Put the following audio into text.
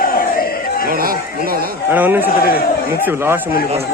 ಅಣ್ಣ, ಒಂದು ನಿಮಿಷ ತಡೀರಿ, ಮುಗಿಸಿ ಲಾಸ್ಟ್ ಮುಂದೆ.